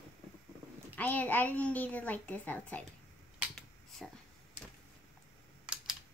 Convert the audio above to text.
I didn't need it like this outside. So.